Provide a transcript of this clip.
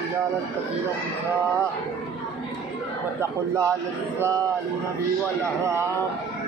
رجالا كثيرا ونساء واتقوا الله الذي تساءلون به والأرحام.